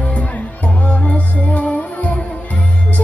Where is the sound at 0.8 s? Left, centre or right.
Left.